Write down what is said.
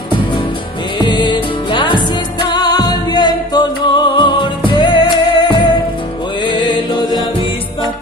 En la siesta al viento norte, vuelo de avispa.